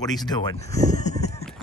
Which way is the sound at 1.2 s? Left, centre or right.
Left.